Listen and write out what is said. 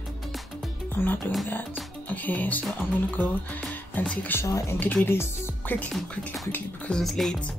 I'm not doing that. Okay, so I'm gonna go and take a shower and get ready quickly, quickly, quickly because it's late.